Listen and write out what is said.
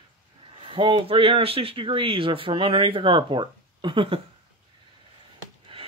Whole 360 degrees are from underneath the carport.